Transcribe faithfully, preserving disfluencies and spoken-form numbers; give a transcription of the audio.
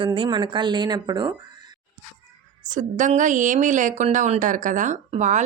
మన కాడ లేనప్పుడు శుద్ధంగా ఏమీ లేకుండా ఉంటారు కదా వాళ్ళ.